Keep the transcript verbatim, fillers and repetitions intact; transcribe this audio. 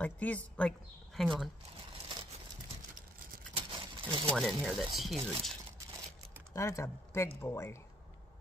Like these, like, hang on. There's one in here that's huge. That is a big boy.